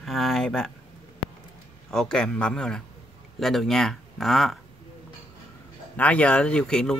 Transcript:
2, 3. Ok, mình bấm rồi nè. Lên được nha. Đó. Đó, giờ nó điều khiển luôn.